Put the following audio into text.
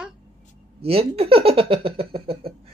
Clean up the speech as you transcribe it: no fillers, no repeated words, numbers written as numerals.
எங்க?